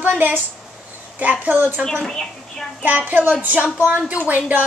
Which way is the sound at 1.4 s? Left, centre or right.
Right.